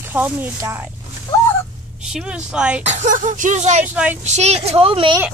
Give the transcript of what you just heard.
Called me a guy. She was like, She told me.